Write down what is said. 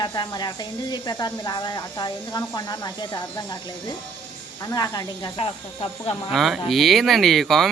మరి అట్లా ఎందుకు చెప్పేస్తారు మీరు? అట్లా ఎందుకు అనుకున్నారు? నాకైతే అర్థం కావట్లేదు. అనకాకండి ఇంకా తప్పుగా మాట్లాడకండి. ఏందండి?